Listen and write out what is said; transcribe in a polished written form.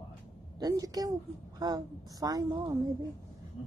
Then you can have find more maybe.